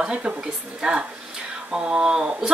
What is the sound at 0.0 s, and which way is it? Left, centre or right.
Speech, right.